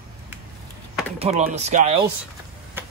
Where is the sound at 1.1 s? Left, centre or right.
Centre.